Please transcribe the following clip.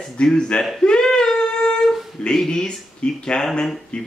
Do that. Ladies, keep calm and keep